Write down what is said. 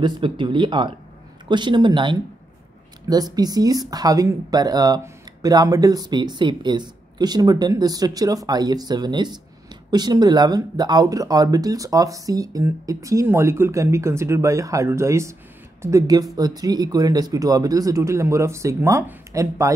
Respectively are. Question number 9. The species having pyramidal shape is. Question number 10. The structure of IF7 is. Question number 11. The outer orbitals of C in ethene molecule can be considered by hybridized to the give three equivalent sp2 orbitals. The total number of sigma and pi